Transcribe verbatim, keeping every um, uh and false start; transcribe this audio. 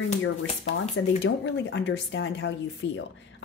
Your response, and they don't really understand how you feel.